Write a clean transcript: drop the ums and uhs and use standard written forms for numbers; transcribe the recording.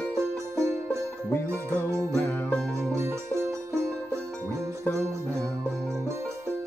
Wheels go round. Wheels go round.